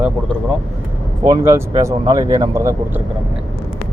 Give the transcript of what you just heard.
தான் கொடுத்துருக்குறோம். Phone calls பேசணுன்னாலும் இதே நம்பர் தான் கொடுத்துருக்குறோங்க.